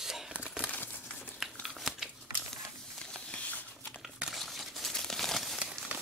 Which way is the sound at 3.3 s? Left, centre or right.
Left.